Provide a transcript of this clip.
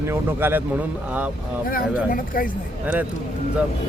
निवडणूक आल्यात म्हणून हा नाही, आमच्या मनात काहीच नाही. नाही नाही, तुमचा.